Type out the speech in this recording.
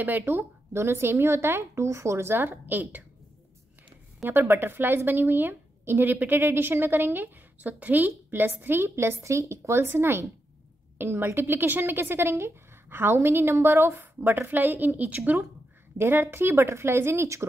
Bye 2 दोनों same ही होता है, 2 4 are 8। यहाँ पर बटरफ्लाइज बनी हुई है, इन्हें रिपीटेड एडिशन में करेंगे। So 3 plus 3 plus 3 equals 9। In multiplication में कैसे करेंगे? How many number of butterfly in each group? There are 3 butterflies in each group.